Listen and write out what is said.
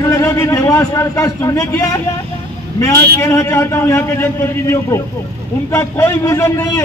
लगा कि देवास का विकास तुमने किया। मैं आज कहना चाहता हूं यहाँ के जनप्रतिनिधियों को, उनका कोई विजन नहीं है।